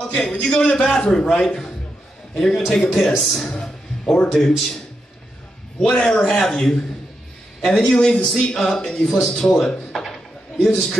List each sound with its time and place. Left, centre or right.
0.1 s a man's voice: centre
1.4 s a man's voice: centre
3.5 s music: centre
4.5 s a man's voice: centre
5.9 s a man's voice: centre